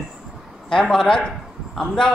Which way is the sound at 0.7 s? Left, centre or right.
Centre.